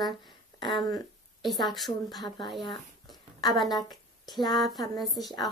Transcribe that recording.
Ich sag schon Papa, ja. Aber na klar vermisse ich auch.